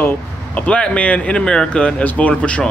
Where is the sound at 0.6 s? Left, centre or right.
Centre.